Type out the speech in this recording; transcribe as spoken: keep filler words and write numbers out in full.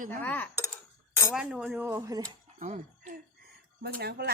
แต่ว่า เพราะว่า no no เอ้า เบิ่งหนังฝรั่ง.